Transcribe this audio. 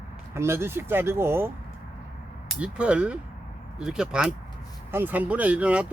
한 마디씩 자르고 잎을 이렇게 반, 한 3분의 1이나.